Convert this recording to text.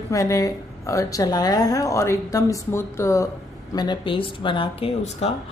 मैंने चलाया है और एकदम स्मूथ मैंने पेस्ट बना के उसका।